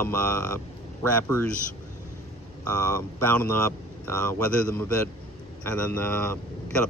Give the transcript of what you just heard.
Wrappers, bound them up, weather them a bit, and then got a